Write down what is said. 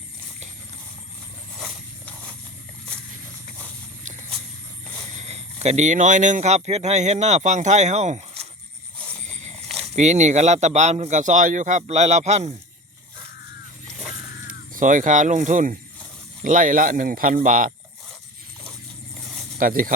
ก็ดีน้อยหนึ่งครับเฮ็ดไฮ่เฮ็ดนาฝั่งไทยเฮา ปีนี้ก็รัฐบาลเพิ่นก็ซอยอยู่ครับ ไร่ละ 1,000 ซอยค่าลงทุนไร่ละ 1,000 บาท ก็สิ